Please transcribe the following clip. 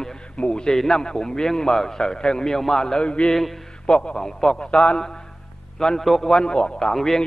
မူႇၸေႊ ၼမ်ႉၶုမ် ဝဵင်းမႂ်ႇ သႂ်ႇထႅင်ႈမဵဝ်းမႃးလႂ်ဝဵင်း ပွၵ်ႉႁွင်ႇပွၵ်ႉၸၢၼ်း ဝၼ်းတူၵ်းဝၼ်းဢွၵ်ႇ ၵၢင်ဝဵင်း